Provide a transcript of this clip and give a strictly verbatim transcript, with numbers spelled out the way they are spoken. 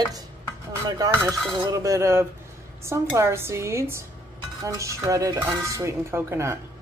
I'm gonna garnish with a little bit of sunflower seeds, unshredded, unsweetened coconut.